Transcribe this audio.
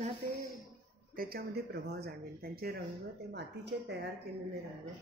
ते त्याच्यामध्ये प्रभाव जाणवेल. त्यांचे रंग, ते मातीचे तयार केलेले रंग.